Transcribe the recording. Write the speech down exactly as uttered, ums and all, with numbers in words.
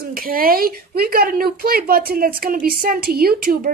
K. We've got a new play button that's gonna be sent to YouTubers.